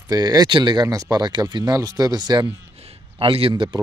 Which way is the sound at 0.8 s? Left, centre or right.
Right.